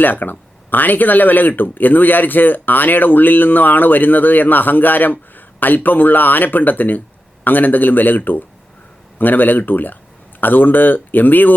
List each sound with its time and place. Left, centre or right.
0.0 s speech: left